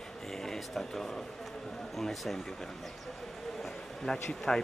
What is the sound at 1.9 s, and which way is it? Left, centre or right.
Speech, centre.